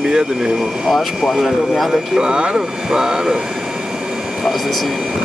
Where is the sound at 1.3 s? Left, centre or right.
Centre.